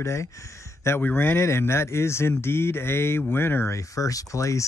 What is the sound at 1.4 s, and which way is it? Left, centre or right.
Speech, left.